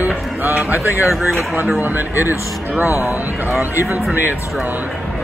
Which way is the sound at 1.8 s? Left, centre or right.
Right.